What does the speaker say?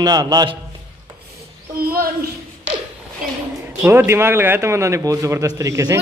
ना लास्ट वो दिमाग लगाया तमन्ना ने बहुत जबरदस्त तरीके से।